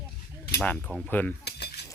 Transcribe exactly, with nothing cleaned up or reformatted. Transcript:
บ้านของเพิ่น.